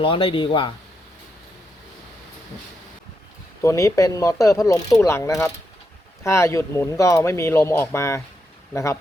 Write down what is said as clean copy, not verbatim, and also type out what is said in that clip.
ร้อนได้ดีกว่า ตัวนี้เป็นมอเตอร์พัดลมตู้หลังนะครับ ถ้าหยุดหมุนก็ไม่มีลมออกมานะครับ